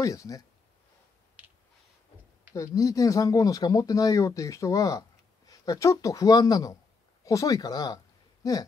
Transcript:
いですね。2.35のしか持ってないよっていう人は、ちょっと不安なの。細いから、ね。